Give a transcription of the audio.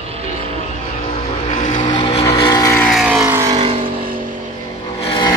(no speech)